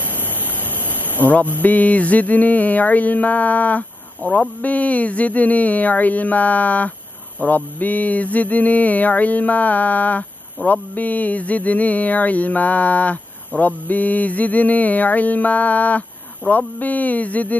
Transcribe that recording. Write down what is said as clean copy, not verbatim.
Rabbi zidni ilma, Rabbi zidni ilma, Rabbi zidni ilma, Rabbi zidni ilma, Rabbi zidni ilma, Rabbi zidni.